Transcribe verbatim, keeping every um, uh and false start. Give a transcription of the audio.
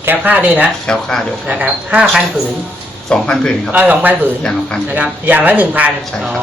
แคล้วคลาดด้วยนะ แคล้วคลาดด้วยครับ นะครับห้าพันผืน สองพันผืนครับ เออสองพันผืน อย่างละพัน นะครับ อย่างละหนึ่งพัน ใช่ครับ